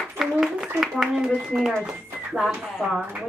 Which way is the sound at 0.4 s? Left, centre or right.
Centre.